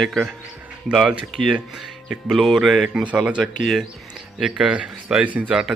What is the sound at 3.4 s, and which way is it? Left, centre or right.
Speech, centre.